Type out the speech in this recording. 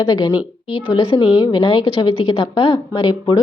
గని. ఈ తులసిని వినాయక చవితికి తప్ప మరెప్పుడు.